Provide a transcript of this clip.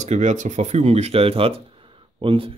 Gewehr zur Verfügung gestellt hat. Und